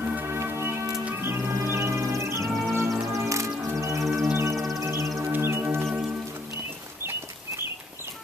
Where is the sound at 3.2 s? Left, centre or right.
Right.